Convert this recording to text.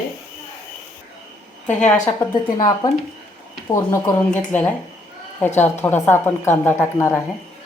तर हे अशा पद्धतीनं आपण पूर्ण करून घेतलेलं आहे. ह्याच्यावर थोडासा आपण कांदा टाकणार आहे.